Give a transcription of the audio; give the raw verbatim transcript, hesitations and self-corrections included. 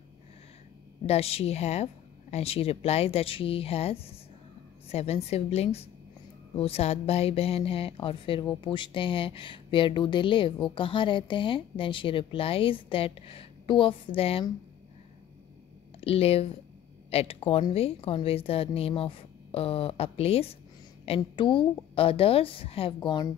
does she have? And she replies that she has seven siblings. वो सात भाई बहन हैं। और फिर वो पूछते हैं, where do they live? वो कहाँ रहते हैं? Then she replies that two of them live at Conway. Conway is the name of uh, a place, and two others have gone.